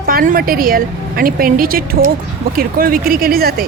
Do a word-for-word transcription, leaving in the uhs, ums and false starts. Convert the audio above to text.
पान मटेरियल आणि पेंडीचे ठोक व किरकोळ विक्री केली जाते.